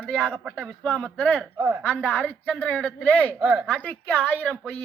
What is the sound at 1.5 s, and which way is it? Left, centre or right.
Speech, right.